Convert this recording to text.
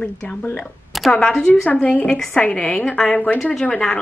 Link down below. So I'm about to do something exciting. I am going to the gym with Natalie.